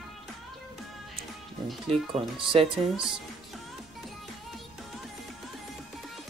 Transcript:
Then click on settings.